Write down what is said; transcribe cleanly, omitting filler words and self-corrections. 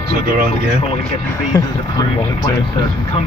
So go round again. For him getting visas approved to play in certain countries.